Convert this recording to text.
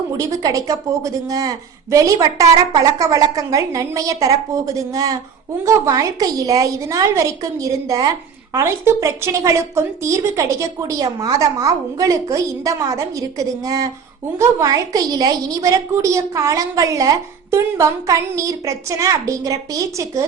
முடிவு கிடைக்க போகுதுங்க. வெளி வட்டார பழக்க வழக்கங்கள் நன்மையை தரப்போகுதுங்க. உங்க வாழ்க்கையில இது நாள் வரைக்கும் இருந்த அனைத்து பிரச்சனைகளுக்கும் தீர்வு கிடைக்கக்கூடிய மாதமா உங்களுக்கு இந்த மாதம் இருக்குதுங்க. உங்க வாழ்க்கையில இனி வரக்கூடிய காலங்கள்ல துன்பம், கண்ணீர், பிரச்சனை அப்படிங்கிற பேச்சுக்கு